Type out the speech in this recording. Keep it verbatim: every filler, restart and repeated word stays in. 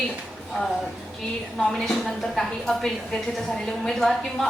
अ, की नॉमिनेशन नंतर काही अपील व्यथित झालेले उमेदवार किंवा.